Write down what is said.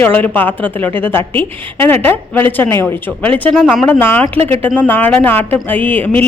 ഉള്ളൊരു പാത്രത്തിലോട്ട് ഇത് തട്ടി. എന്നിട്ട് വെളിച്ചെണ്ണ ഒഴിച്ചു. വെളിച്ചെണ്ണ നമ്മുടെ നാട്ടിൽ കിട്ടുന്ന നാടൻ ഈ.